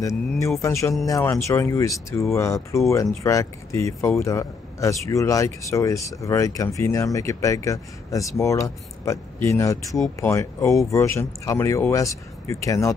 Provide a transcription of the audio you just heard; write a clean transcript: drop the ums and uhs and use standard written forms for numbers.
The new function now I'm showing you is to pull and drag the folder as you like, so it's very convenient, make it bigger and smaller. But in a 2.0 version HarmonyOS, you cannot